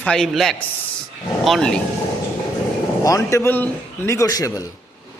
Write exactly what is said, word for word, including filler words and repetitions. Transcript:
Five lakhs only, on table negotiable.